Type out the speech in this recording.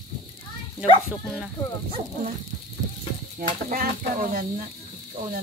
Lugsok na. Lugsok na. Ya, tapos kaunan na. Kaunan.